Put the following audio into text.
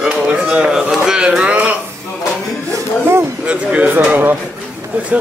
Bro, what's up? What's good, bro? That's good, bro.